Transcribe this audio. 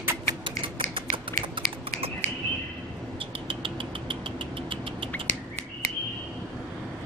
(no speech)